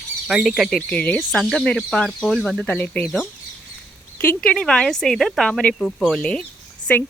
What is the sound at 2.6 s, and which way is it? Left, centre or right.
Speech, centre.